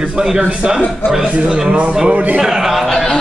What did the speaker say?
You're playing Dark Sun? Oh, dear.